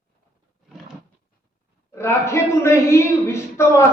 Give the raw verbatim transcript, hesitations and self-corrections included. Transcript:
राखेतूनही विस्तव.